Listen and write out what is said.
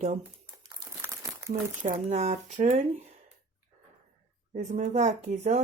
Do mycia naczyń. Zmywaki.